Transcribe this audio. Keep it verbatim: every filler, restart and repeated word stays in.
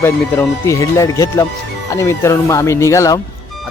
मित्रांनो, ती हेडलाईट घेतलं आणि मित्रांनो, मग आम्ही निघालो.